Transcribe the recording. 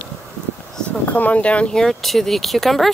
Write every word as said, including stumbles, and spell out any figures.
So come on down here to the cucumbers.